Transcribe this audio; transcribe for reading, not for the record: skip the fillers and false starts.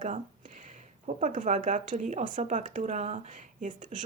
Chłopak waga, czyli osoba, która jest